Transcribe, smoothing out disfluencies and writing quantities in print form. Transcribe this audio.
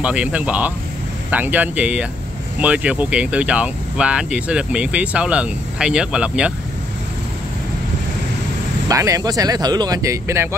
Bảo hiểm thân vỏ tặng cho anh chị 10 triệu phụ kiện tự chọn và anh chị sẽ được miễn phí 6 lần thay nhớt và lọc nhớt. Bản này em có xe lấy thử luôn anh chị, bên em có.